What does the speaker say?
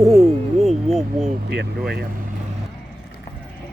โหโว้โว้โว้เปลี่ยนด้วยครับ